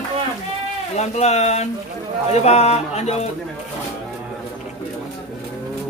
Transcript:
Pelan-pelan. Ayo, Pak, lanjut.